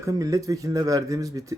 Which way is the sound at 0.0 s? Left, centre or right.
Right.